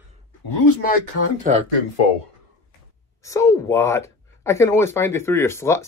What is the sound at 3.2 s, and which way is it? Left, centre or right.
Speech, centre.